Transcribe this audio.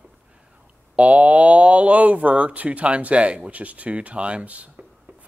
All over 2 times a, which is 2 times